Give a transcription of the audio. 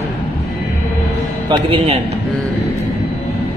Pag-grill niyan.